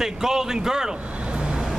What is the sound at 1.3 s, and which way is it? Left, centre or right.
Vehicle, right.